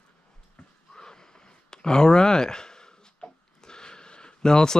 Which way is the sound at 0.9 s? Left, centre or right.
Left.